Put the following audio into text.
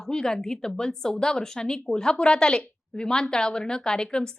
राहुल गांधी तब्बल 14 वर्षांनी कोल्हापुरात आले. विमानतळावरनं कार्यक्रम.